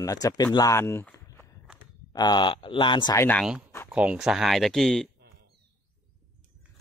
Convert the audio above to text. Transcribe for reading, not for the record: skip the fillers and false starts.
อาจจะเป็นลานสายหนังของสหายตะกี้.